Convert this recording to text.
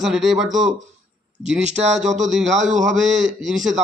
রেটে এবার তো জিনিসটা যত দীর্ঘায়ু হবে জিনিসের দাম।